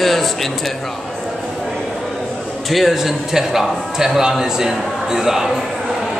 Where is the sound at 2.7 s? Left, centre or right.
Centre.